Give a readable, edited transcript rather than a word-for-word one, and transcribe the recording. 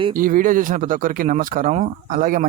ఈ వీడియో చూసిన ప్రతి ఒక్కరికి నమస్కారం. అలాగే.